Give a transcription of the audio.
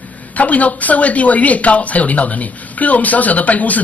他不一定说社会地位越高才有领导能力。比如我们小小的办公室。